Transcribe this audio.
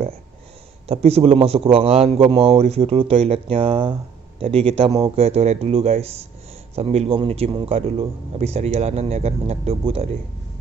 Tapi sebelum masuk ruangan, gua mau review dulu toiletnya. Jadi kita mau ke toilet dulu guys. Sambil gua menyuci muka dulu. Habis dari jalanan ya kan, banyak debu tadi.